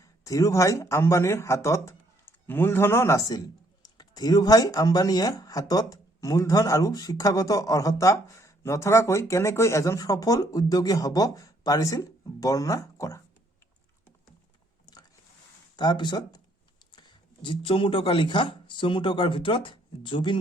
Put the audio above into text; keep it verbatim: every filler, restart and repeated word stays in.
ধীৰুভাই আম্বানীৰ হাতত মূলধনো নাছিল। ধীৰুভাই আম্বানীয়ে হাতত মূলধন আৰু শিক্ষাগত অৰ্হতা নথকাকৈ কেনেকৈ এজন সফল উদ্যোগী হ'ব পাৰিছিল, বৰ্ণনা কৰা। তাৰপিছত যি চমু টোকা লিখা, চমু টোকাৰ ভিতৰত জুবিন।